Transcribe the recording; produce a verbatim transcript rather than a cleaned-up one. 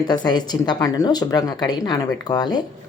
ఇంత సైజు చింతపండును శుభ్రంగా కడిగి నానబెట్టుకోవాలి.